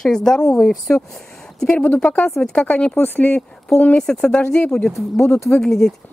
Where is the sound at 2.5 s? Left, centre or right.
Left.